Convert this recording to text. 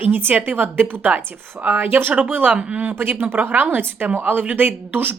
Ініціатива депутатів. Я вже робила подібну програму на цю тему, але в людей дуже